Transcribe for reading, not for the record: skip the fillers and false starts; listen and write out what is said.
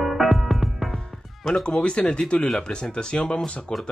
Bueno, como viste en el título y la presentación, vamos a cortar.